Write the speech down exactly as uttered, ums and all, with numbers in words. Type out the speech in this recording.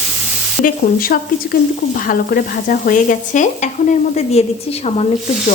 দেখুন, সব কিছু কিন্তু খুব ভালো করে ভাজা হয়ে গেছে। এখন এর মধ্যে দিয়ে দিচ্ছি সামান্য একটু জল।